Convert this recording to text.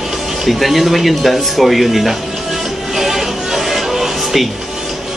Tignan niyo naman yung dance choreo nila. Stig.